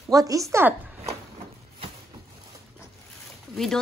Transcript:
What is that? We don't.